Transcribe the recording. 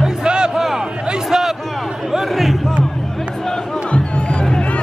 ኢሰፓ ኢሰፓ እሪ።